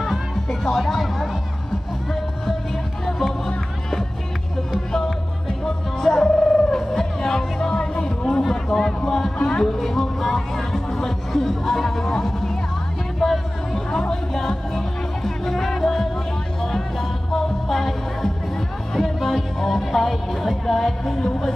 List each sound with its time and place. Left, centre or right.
0.0 s music: centre
3.1 s music: centre
4.9 s music: centre
8.4 s speech: centre
9.4 s speech: left
9.7 s speech: centre
10.8 s music: centre
11.3 s speech: centre
13.2 s a sound: centre
14.0 s music: centre